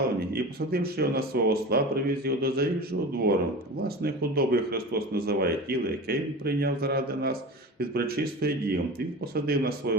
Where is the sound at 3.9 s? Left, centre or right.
Right.